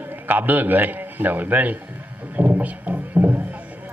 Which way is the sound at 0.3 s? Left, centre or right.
Right.